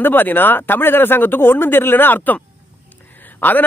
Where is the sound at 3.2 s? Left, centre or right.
Left.